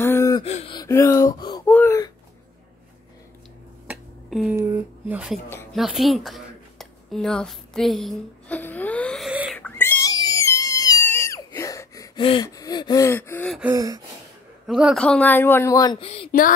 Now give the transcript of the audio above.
No, or nothing, nothing, nothing. I'm gonna call 911.